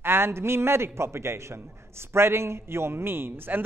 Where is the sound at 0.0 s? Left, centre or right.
Right.